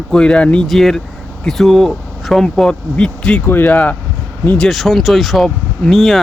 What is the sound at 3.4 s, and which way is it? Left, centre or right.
Speech, left.